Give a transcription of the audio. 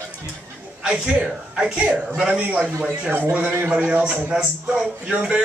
I care, but I mean, like, do I care more than anybody else? Like, that's, don't, you're embarrassed.